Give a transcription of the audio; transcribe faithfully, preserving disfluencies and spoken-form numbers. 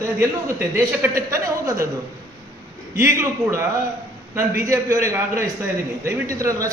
ಅದು ಎಲ್ಲಿ ಹೋಗುತ್ತೆ? ದೇಶ ಕಟ್ಟಕ್ಕೆ ತಾನೇ ಹೋಗೋದು ಅದು. ಈಗಲೂ ಕೂಡ ನಾನು ಬಿ ಜೆ ಪಿಯವರಿಗೆ ಆಗ್ರಹಿಸ್ತಾ ಇದ್ದೀನಿ, ದಯವಿಟ್ಟು ಇದ್ರಲ್ಲಿ.